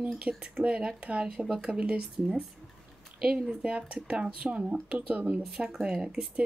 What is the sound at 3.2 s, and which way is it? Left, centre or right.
Speech, centre.